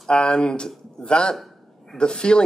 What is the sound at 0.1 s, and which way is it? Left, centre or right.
Speech, left.